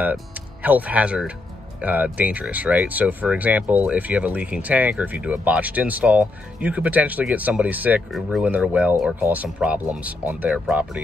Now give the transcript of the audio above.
health hazard dangerous, right? So for example, if you have a leaking tank or if you do a botched install, you could potentially get somebody sick, ruin their well, or cause some problems on their property.